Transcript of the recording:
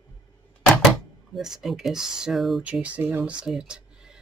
This ink is so juicy, honestly, it